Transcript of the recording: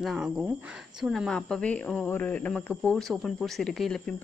தான் ஆகும். ஸோ நம்ம அப்போவே ஒரு நமக்கு force, open force இருக்குது, இல்லை பிம்பிள்.